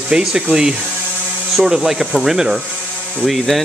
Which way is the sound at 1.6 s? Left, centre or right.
Centre.